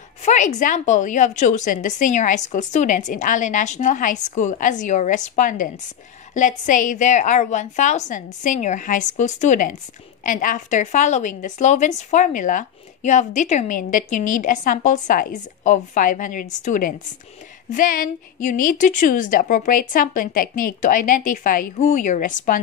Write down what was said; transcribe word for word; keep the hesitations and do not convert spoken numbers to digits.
For example, you have chosen the senior high school students in Allen National High School as your respondents. Let's say there are one thousand senior high school students, and after following the Slovin's formula, you have determined that you need a sample size of five hundred students. Then, you need to choose the appropriate sampling technique to identify who your respondents.